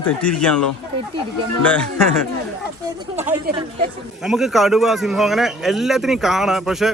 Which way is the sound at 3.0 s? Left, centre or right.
Centre.